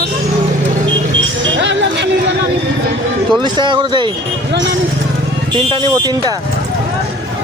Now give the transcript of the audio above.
40 টাকা করে দেই। তিনটা নিব, তিনটা।